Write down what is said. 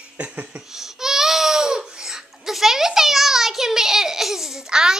The favorite thing I like him is his eyes.